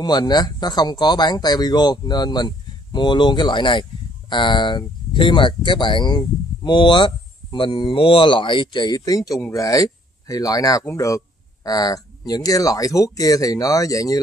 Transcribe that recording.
Mình á, nó không có bán Tevigo nên mình mua luôn cái loại này. Khi mà các bạn mua á, mình mua loại trị tuyến trùng rễ thì loại nào cũng được. Những cái loại thuốc kia thì nó dạng như.